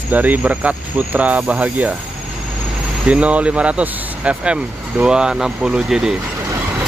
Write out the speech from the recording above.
Dari Berkat Putra Bahagia. Hino 500 FM 260 JD.